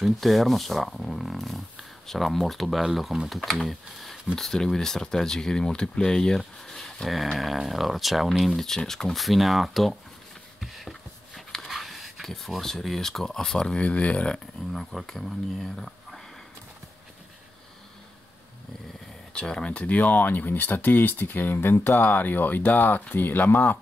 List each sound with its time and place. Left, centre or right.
0.0 s speech: centre
6.3 s a sound: centre
7.3 s speech: centre
10.6 s a sound: centre
13.7 s speech: left
14.7 s speech: centre
19.3 s speech: centre; by 21.9 s left
22.0 s speech: left